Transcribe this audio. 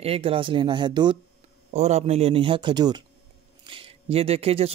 एक गिलास लेना है दूध और आपने लेनी है खजूर। ये देखिए, जो।